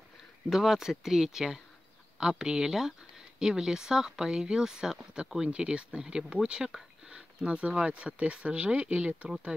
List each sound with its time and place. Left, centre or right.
0.5 s speech: centre